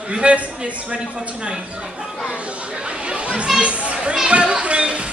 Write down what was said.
Rehearsing this ready for tonight. This is the Springwell Crew.